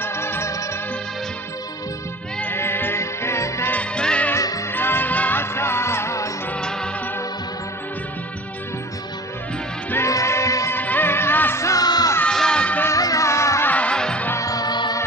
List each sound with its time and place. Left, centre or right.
0.0 s music: left
2.4 s music: left
3.7 s music: centre
4.7 s music: left
10.0 s music: left
10.7 s music of bollywood: left
11.6 s music: left
12.3 s music: centre
12.9 s music: left
13.7 s music: centre
14.3 s music: left